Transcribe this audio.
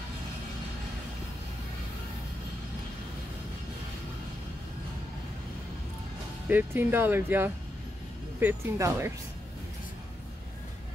$15, y'all. $15.